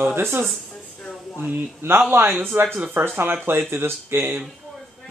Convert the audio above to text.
This is not lying, this is actually the first time I played through this game.